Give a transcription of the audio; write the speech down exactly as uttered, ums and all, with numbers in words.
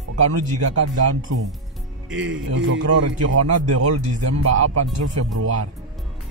O ka no jika ka da ntlong. Ee, o tlo kry-a gore ke gona the whole December up until February.